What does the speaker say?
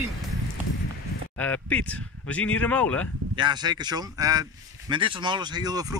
Piet, we zien hier een molen. Ja, zeker John. Met dit soort molens hielden we vroeger.